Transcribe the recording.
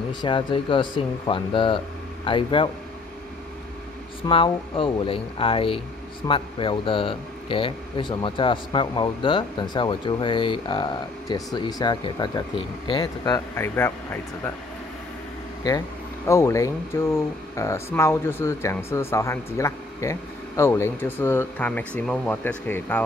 一下这个新款的 iWeld Smart 250i Smart Welder，OK，为什么叫 Smart Welder？等下我就会解释一下给大家听。OK，这个 iWeld 牌子的，OK，250就Smart 就是讲是烧焊机啦，OK，250就是它 maximum voltage 可以到。